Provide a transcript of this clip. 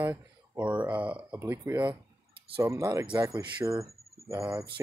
or obliqua. So I'm not exactly sure. I've seen